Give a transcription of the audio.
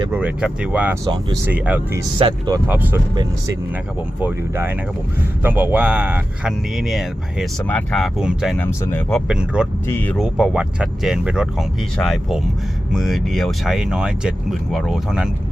Chevrolet Captiva 2.4 LTZ ตัวท็อปสุดเบนซินนะครับผม 4 wheel drive นะครับผม ต้องบอกว่าคันนี้เนี่ยเพจสมาร์ทคาร์ภูมิใจนำเสนอ เพราะเป็นรถที่รู้ประวัติชัดเจนเป็นรถของพี่ชายผม มือเดียวใช้น้อย 70,000 กว่าโลเท่านั้น